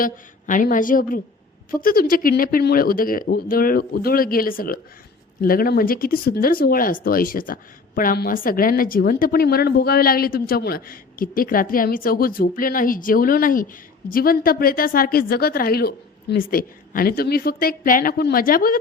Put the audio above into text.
आणि माझी अब्रू फक्त तुमच्या किडनॅपिंगमुळे उधळ गेलं सगळं. लग्न म्हणजे किती सुंदर सोहळा असतो आयुष्याचा, पण आम्हा सगळ्यांना जिवंतपणी मरण भोगावे लागले तुमच्यामुळं. कित्येक रात्री आम्ही चौघं झोपलो नाही, जेवलो नाही, जिवंत प्रेतासारखे जगत राहिलो निसते आणि तुम्ही फक्त एक प्लॅन आखून मजा बघत.